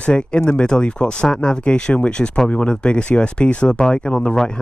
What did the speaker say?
In the middle you've got sat navigation, which is probably one of the biggest USPs of the bike, and on the right